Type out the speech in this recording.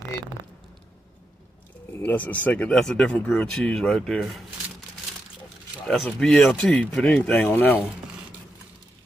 That's a second. That's a different grilled cheese right there. That's a BLT. Put anything on that one.